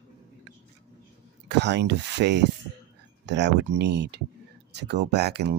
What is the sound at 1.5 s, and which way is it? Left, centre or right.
Speech, right.